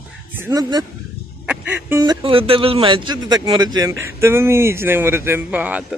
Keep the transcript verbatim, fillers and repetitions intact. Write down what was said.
Ну, ну, ну, у тебе ж менше, що ти так морщин? У тебе мімічних морщин багато.